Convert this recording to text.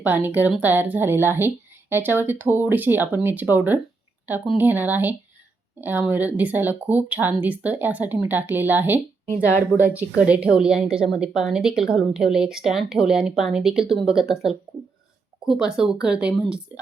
पाणी गरम तयार झालेलं आहे. याच्यावरती थोडीशी आपण मिरची पावडर टाकून घेणार आहे, यामुळे दिसायला खूप छान दिसतं, यासाठी मी टाकलेलं आहे. मी जाडबुडाची कडे ठेवली आणि त्याच्यामध्ये पाणी देखील घालून ठेवले, एक स्टँड ठेवले आणि पाणी देखील तुम्ही बघत असाल खूप खूप असं उकळतंय, म्हणजेच.